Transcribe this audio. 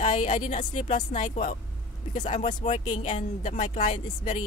I did not sleep last night because I was working and my client is very